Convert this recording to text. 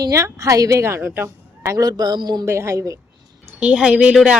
കഴിഞ്ഞാൽ ഹൈവേ കാണും കേട്ടോ, ബാംഗ്ലൂർ മുംബൈ ഹൈവേ. ഈ ഹൈവേയിലൂടെ.